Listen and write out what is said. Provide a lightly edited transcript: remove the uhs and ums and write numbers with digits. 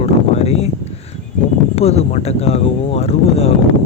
சொல்கிற மாதிரி 30 மடங்காகவும் 60ஆகவும்.